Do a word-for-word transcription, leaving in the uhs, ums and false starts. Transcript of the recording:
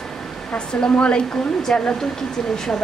আসসালামু আলাইকুম, জান্নাতুল কিচেনের সবাই।